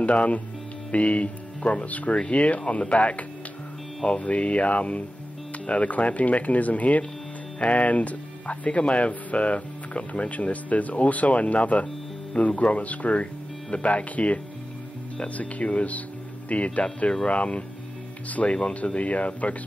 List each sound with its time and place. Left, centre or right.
0.0 s speech: left